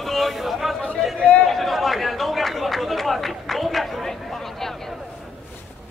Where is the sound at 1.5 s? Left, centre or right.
Centre.